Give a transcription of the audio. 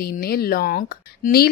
ने लौंग, नील।